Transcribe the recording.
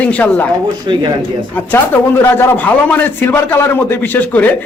ইনশাল্লাহ। অবশ্যই গ্যারান্টি আছে। আচ্ছা, তো বন্ধুরা যারা ভালো মানের সিলভার কালারের মধ্যে বিশেষ করে।